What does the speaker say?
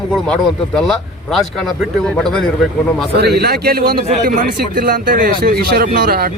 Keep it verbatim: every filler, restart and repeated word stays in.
ಮಾಡುವಂಥದ್ದಲ್ಲ. ರಾಜಕಾರಣ ಬಿಟ್ಟು ಇವರು ಮಠದಲ್ಲಿ ಇರಬೇಕು ಅನ್ನೋ ಮಾತು. ಸರ್, ಇಲಾಖೆಯಲ್ಲಿ ಒಂದು ಬುಟ್ಟಿ ಮಣ್ಣು ಸಿಗ್ತಿಲ್ಲ ಅಂತ ಹೇಳಿ ಈಶ್ವರಪ್ಪನವರು.